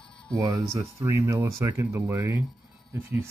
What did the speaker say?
was a 3 millisecond delay. If you